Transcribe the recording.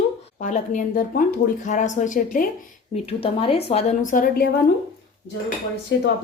પાલકની અંદર પણ થોડી ખારાશ હોય છે, એટલે મીઠું તમારે સ્વાદ અનુસાર જ લેવાનું. જરૂર પડશે તો.